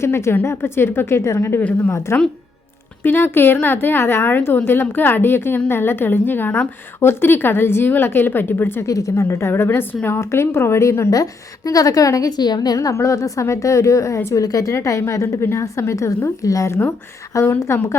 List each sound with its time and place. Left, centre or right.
0.0 s a woman's voice: left
8.8 s a woman's voice: left
9.2 s a woman's voice: left
10.2 s a woman's voice: left
11.1 s a woman's voice: left
17.3 s a woman's voice: left
17.7 s a woman's voice: left